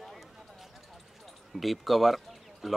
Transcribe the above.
Deep cover.